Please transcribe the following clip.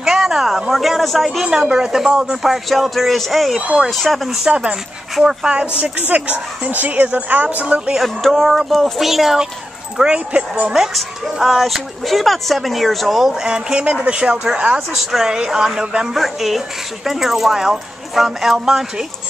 Morgana. Morgana's ID number at the Baldwin Park Shelter is A4774566, and she is an absolutely adorable female gray pit bull mix. She's about 7 years old and came into the shelter as a stray on November 8th. She's been here a while, from El Monte.